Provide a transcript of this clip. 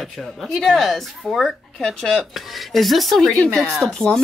Ketchup. That's He does. Fork, ketchup. Is this so he can fix the plumbing?